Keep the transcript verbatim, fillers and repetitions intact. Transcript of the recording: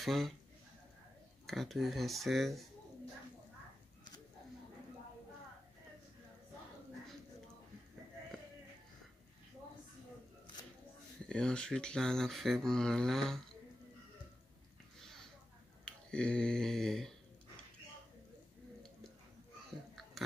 Vingt, quatre-vingt-seize. Et ensuite là, on a fait pour moi là. Et.